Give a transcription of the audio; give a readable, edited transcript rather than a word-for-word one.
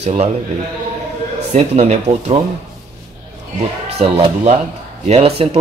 Celular levei. Sento na minha poltrona, boto o celular do lado, e ela sentou.